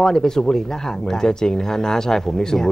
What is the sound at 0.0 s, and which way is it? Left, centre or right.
Speech, centre.